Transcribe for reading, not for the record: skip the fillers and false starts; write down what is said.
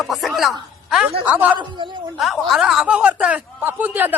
பசங்களா? அவன் ஒருத்தன் பப்புந்தி அந்த.